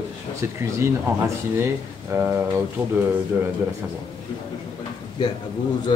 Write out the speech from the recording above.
Cette cuisine enracinée autour de la Savoie. Bien, à vous.